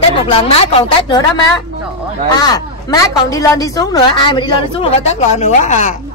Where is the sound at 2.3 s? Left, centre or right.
Centre.